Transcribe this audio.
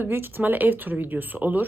Büyük ihtimalle ev turu videosu olur.